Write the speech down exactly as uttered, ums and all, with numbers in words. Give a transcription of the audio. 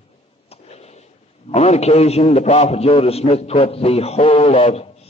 On one occasion, the prophet Joseph Smith put the whole of